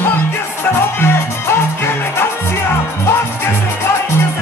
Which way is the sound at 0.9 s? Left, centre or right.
Left.